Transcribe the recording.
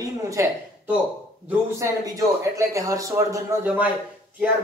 નું છે. તો ધ્રુવસેન બીજો એટલે કે હર્ષવર્ધનનો જમાઈ. ત્યાર